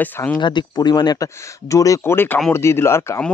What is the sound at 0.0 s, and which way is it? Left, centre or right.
Speech, left.